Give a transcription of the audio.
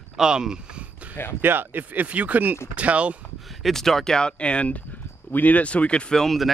Yeah, if you couldn't tell, it's dark out and we need it so we could film the next.